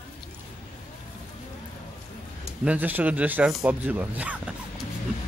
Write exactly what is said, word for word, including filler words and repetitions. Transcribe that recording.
म्यान्चेस्टरको dress PUBG भन्छ।